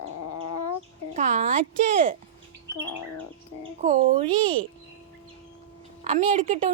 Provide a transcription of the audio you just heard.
കാറ്റ്, കോഴി. അമ്മ എടുക്കട്ടെ.